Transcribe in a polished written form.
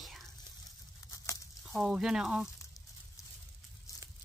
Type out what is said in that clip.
Hồ cho nào.